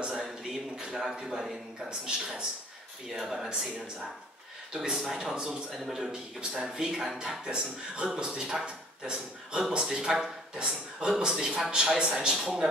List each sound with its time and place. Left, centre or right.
0.1 s a sound: centre
1.9 s speech: right
3.1 s a man's voice: centre
4.7 s a man's voice: centre
5.7 s a man's voice: centre
5.9 s a man's voice: centre